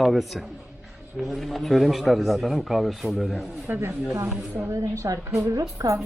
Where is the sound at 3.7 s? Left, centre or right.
Right.